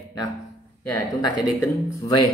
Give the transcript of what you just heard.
Nào, chúng ta sẽ đi tính V.